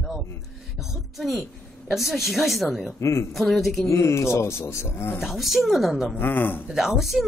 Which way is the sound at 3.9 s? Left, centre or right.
Left.